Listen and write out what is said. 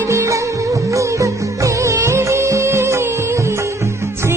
വിളങ്ങിടും ദേവി.